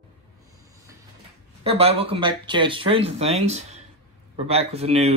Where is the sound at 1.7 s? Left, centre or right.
Centre.